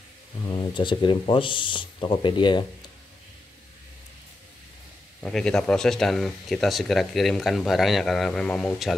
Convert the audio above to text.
Jasa kirim pos Tokopedia ya. Oke, kita proses dan kita segera kirimkan barangnya karena memang mau jalan.